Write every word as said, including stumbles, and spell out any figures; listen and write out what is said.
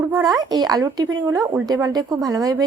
ভরা এই আলুর টিফিনগুলো উল্টে পাল্টে খুব ভালোভাবে।